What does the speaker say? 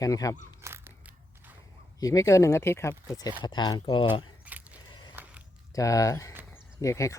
กันครับ อีกไม่เกิน1 อาทิตย์ครับเกษตรพาทางก็ จะ เรียกให้